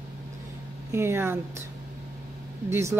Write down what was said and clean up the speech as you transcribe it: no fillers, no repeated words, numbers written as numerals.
And this